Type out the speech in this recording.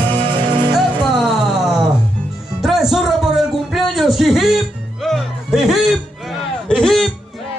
¡Epa! Tres hurra por el cumpleaños. ¡Jijip! ¡Jijip! ¡Jijip!